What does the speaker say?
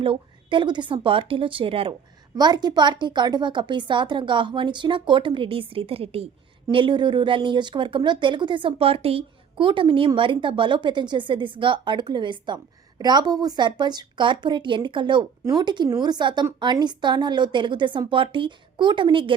తెలుగుదేశం పార్టీలో చేరారు. వారికి పార్టీ కండువా కప్పి సాదరంగా ఆహ్వానించిన కోటంరెడ్డి శ్రీధర్ రెడ్డి. నెల్లూరు రూరల్ నియోజకవర్గంలో తెలుగుదేశం పార్టీ కూటమిని మరింత బలోపేతం చేసే దిశగా అడుగులు వేస్తాం. రాబోవు సర్పంచ్, కార్పొరేట్ ఎన్నికల్లో 100కి 100% అన్ని స్థానాల్లో తెలుగుదేశం పార్టీ కూటమిని.